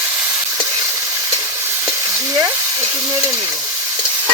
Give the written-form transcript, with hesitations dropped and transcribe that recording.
দিয়ে একটু নেড়ে নেব।